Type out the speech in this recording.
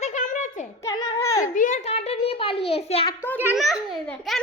কামড়াচ্ছে কেন? হ্যাঁ, বিয়ের কার্ডটা নিয়ে পালিয়ে এসে এত কেন? দুষ্টু এই দেখ।